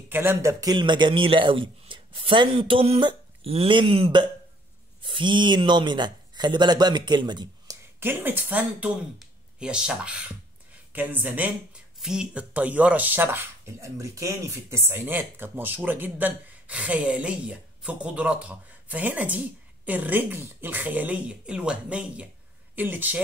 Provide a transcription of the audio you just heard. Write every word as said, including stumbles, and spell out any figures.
الكلام ده بكلمة جميلة قوي، phantom limb phenomena. خلي بالك بقى من الكلمة دي. كلمة phantom هي الشبح. كان زمان في الطيارة الشبح الأمريكاني في التسعينات، كانت مشهورة جدا، خيالية في قدراتها. فهنا دي الرجل الخيالية الوهمية اللي اتشافت.